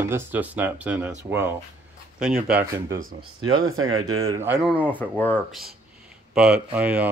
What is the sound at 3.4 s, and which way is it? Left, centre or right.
Speech, right.